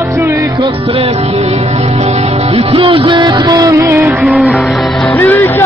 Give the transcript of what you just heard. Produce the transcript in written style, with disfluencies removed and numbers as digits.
Čovjek stresi i pružit mu ruku i.